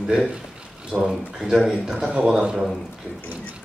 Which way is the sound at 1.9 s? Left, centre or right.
Right.